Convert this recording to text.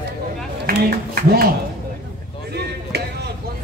And 1.